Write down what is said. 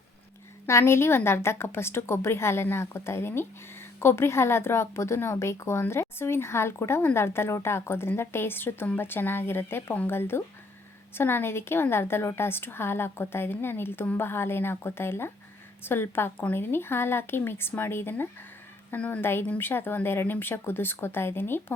ನಾನಿಲ್ಲಿ ಒಂದು ಅರ್ಧ ಕಪ್ಪಷ್ಟು ಕೊಬ್ಬರಿ ಹಾಲನ್ನು ಹಾಕೋತಾ ಇದ್ದೀನಿ. ಕೊಬ್ಬರಿ ಹಾಲಾದರೂ ಹಾಕ್ಬೋದು ನಾವು ಬೇಕು ಅಂದರೆ. ಹಸುವಿನ ಹಾಲು ಕೂಡ ಒಂದು ಅರ್ಧ ಲೋಟ ಹಾಕೋದ್ರಿಂದ ಟೇಸ್ಟು ತುಂಬ ಚೆನ್ನಾಗಿರುತ್ತೆ ಪೊಂಗಲ್ದು. ಸೊ ನಾನು ಇದಕ್ಕೆ ಒಂದು ಅರ್ಧ ಲೋಟ ಅಷ್ಟು ಹಾಲು ಹಾಕ್ಕೋತಾ ಇದ್ದೀನಿ. ನಾನಿಲ್ಲಿ ತುಂಬ ಹಾಲೇನು ಹಾಕ್ಕೋತಾ ಇಲ್ಲ, ಸ್ವಲ್ಪ ಹಾಕ್ಕೊಂಡಿದ್ದೀನಿ. ಹಾಲು ಹಾಕಿ ಮಿಕ್ಸ್ ಮಾಡಿ ಇದನ್ನು ನಾನು ಒಂದು 5 ನಿಮಿಷ ಅಥವಾ ಒಂದು 2 ನಿಮಿಷ ಕುದಿಸ್ಕೋತಾ ಇದ್ದೀನಿ.